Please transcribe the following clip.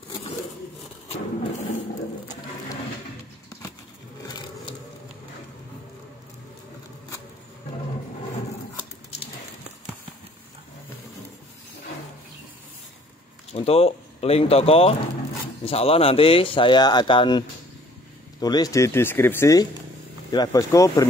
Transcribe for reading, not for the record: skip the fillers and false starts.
Untuk link toko, insya Allah nanti saya akan tulis di deskripsi. Bila bosku.